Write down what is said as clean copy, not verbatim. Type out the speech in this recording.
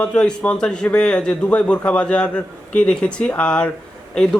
Sponsor হিসেবে যে Dubai বোরখা বাজারকে রেখেছি। আর এই।